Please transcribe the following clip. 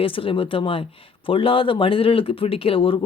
பேசுகிற நிமித்தமாய் பொல்லாத மனிதர்களுக்கு பிடிக்கல. ஒரு.